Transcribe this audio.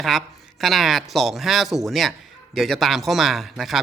ครับ ขนาด 250 เนี่ย เดี๋ยวจะตามเข้ามานะครับ